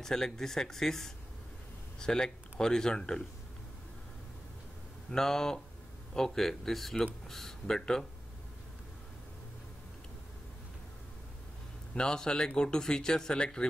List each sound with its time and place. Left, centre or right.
0.0 s speech: centre
5.1 s speech: centre
11.9 s speech: centre